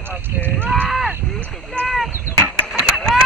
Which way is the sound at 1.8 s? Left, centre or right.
Left.